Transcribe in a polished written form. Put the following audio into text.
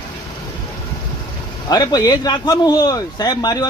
અરે પણ એ જ રાખવાનું હોય સાહેબ, મારી વાત.